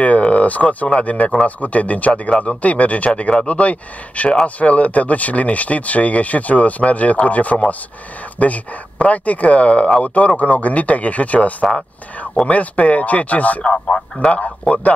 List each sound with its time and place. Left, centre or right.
0.0 s a sound: left
1.0 s speech: left
13.7 s speech: left
14.7 s speech: left